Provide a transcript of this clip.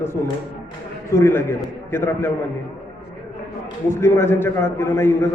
सोनं चोरीला गेलं, हे तर आपल्याला मान्य आहे. मुस्लिम राजांच्या काळात गेलं नाही, इंग्रज.